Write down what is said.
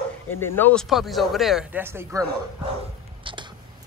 And then those puppies over there, that's their grandma.